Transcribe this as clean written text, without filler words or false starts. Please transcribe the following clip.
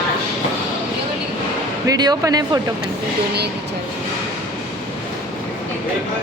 Video पण आहे, photo पण आहे. दोन्ही आहे तिच्या.